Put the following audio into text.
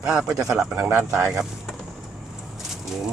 ภาพก็จะสลับมาทางด้านซ้ายครับ นิ้ว